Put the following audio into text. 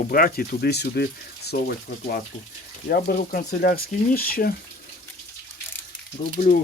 Брати і туди-сюди совати прокладку. Я беру канцелярський ніж ще, роблю.